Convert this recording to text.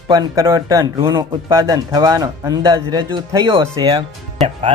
Crore ton રૂનું ઉત્પાદન થવાનો અંદાજ રજૂ થયો છે.